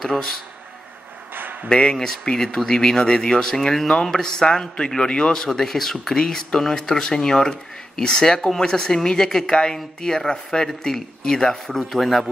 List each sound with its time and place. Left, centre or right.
0.0 s speech: centre
1.3 s a sound: right
1.7 s speech: centre